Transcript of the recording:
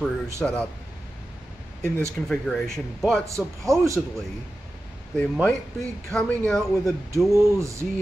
Setup in this configuration, but supposedly they might be coming out with a dual Z.